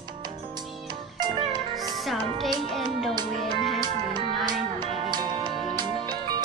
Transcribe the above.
Something in the wind has learned my name.